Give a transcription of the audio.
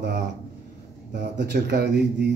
Da cercare di